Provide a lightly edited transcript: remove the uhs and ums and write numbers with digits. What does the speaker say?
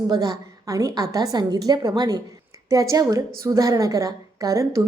बघा आणि आता सांगितल्याप्रमाणे त्याच्यावर सुधारणा करा, कारण तुम्ही.